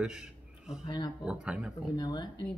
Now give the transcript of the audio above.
Or pineapple. Or pineapple. Or vanilla. Any